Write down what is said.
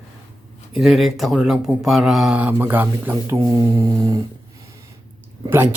Irerekta ko na lang po para magamit lang itong plancha.